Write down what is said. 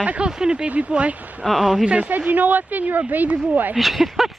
I called Finn a baby boy. Uh-oh, he just... I said, you know what, Finn, you're a baby boy. He like